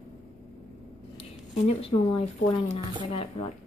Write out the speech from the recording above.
And it was normally $4.99, so I got it for like